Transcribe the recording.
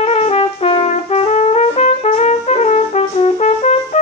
(no speech)